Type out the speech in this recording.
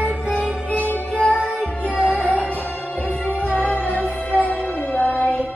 They think again if you had a friend like.